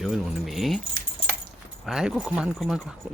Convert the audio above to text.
요놈이. 아이고, 그만, 그만, 그만.